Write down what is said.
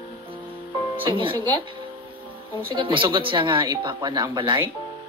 So, musugot? Musugot. Musugot siya nga ipakuha na ang balay?